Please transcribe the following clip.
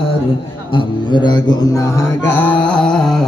আমরা গুনাহগার।